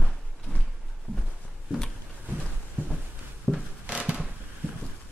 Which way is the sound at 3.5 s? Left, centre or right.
Centre.